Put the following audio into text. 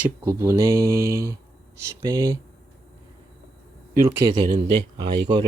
19분의 10에 이렇게 되는데, 아, 이거를.